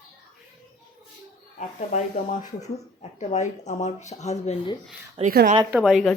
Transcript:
একটা বাইক আমার শ্বশুর, একটা বাইক আমার হাজব্যান্ডের, আর এখানে আর একটা বাইক আছে।